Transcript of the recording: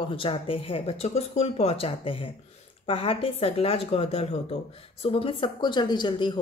पहुंचाते हैं, बच्चों को स्कूल पहुंचाते हैं। पहाटे सगळाच गोंधळ होतो। सुबह में सबको जल्दी जल्दी।